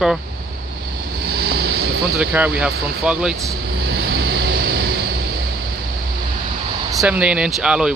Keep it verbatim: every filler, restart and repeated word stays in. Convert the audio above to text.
In the front of the car we have front fog lights, seventeen inch alloy.